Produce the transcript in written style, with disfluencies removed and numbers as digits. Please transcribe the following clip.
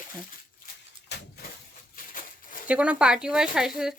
যে কোনো party war শাড়ির সাথে।